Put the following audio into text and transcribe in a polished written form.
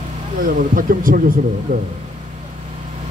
예, 박경철 교수님. 네.